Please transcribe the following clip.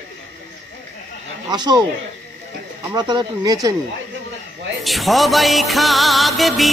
আসো, আমরা তাহলে একটু নেচে নিই। সবাই খাবে।